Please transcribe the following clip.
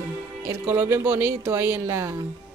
El color bien bonito ahí en la.